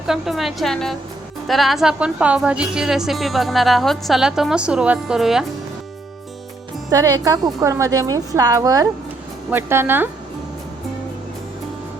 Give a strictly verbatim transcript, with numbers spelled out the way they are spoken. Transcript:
Welcome to my channel. तर आज आपण पावभाजीची रेसिपी बघणार आहोत. चला तर मग सुरुवात करूया. तर एका कुकरमध्ये मी फ्लावर, वटाणा.